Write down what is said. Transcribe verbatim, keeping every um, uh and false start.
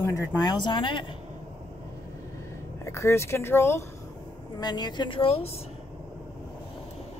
hundred miles on it. A cruise control, menu controls.